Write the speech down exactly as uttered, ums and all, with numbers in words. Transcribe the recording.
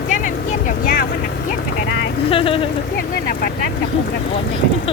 เจ้านั้นเขียนยาวๆมันหนักเขียนไปก็ได้ เขียนเมื่อน่ะปัดจันกับพงศกรไปก็ได้